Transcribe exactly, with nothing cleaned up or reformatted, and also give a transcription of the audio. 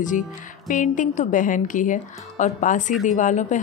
जी। Painting तो बहन की है और पास ही दीवारों पे।